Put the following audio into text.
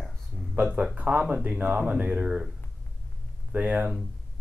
But the common denominator then